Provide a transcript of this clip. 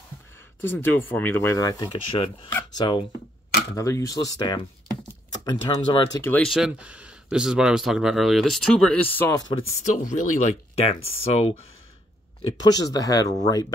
Doesn't do it for me the way that I think it should. So, another useless stand. In terms of articulation, this is what I was talking about earlier. This tuber is soft, but it's still really, like, dense. So it pushes the head right